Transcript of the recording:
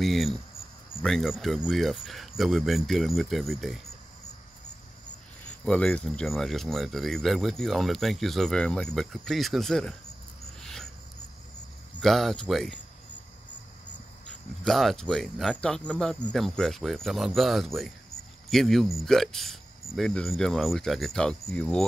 Men bring up to we have that we've been dealing with every day. Well, ladies and gentlemen, I just wanted to leave that with you. I want to thank you so very much, but please consider God's way. God's way. Not talking about the Democrats' way. I'm talking about God's way. Give you guts. Ladies and gentlemen, I wish I could talk to you more.